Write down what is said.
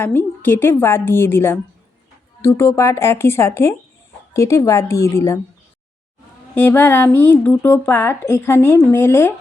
আমি কেটে বাদ দিয়ে দিলাম। দুটো পার্ট একই সাথে কেটে বাদ দিয়ে দিলাম। এবার আমি দুটো পার্ট এখানে মেলে।